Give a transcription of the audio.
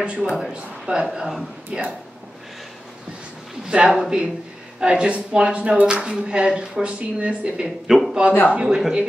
Or two others, but, yeah. That would be, I just wanted to know if you had foreseen this, if it Nope. bothers you, if